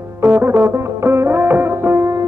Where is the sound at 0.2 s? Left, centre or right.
Right.